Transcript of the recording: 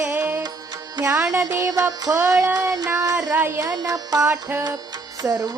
ज्ञानदेव फळ नारायण पाठ सर्व.